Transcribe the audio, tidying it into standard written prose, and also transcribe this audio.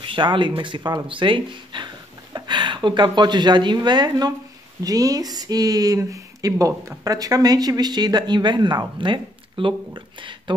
Chale, como é que se fala? Não sei. O capote já de inverno, jeans e bota. Praticamente vestida invernal, né? Loucura. Então,